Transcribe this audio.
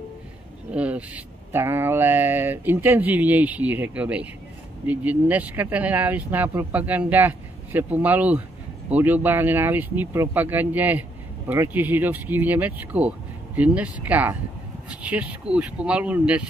Stále intenzivnější, řekl bych. Dneska ta nenávistná propaganda se pomalu podobá nenávistné propagandě protižidovský v Německu. Dneska v Česku už pomalu.